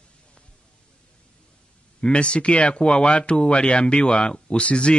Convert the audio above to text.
Mmesikia ya kuwa watu waliambiwa, usizini.